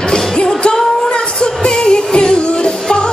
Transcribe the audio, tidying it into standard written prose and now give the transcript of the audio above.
You don't have to be beautiful.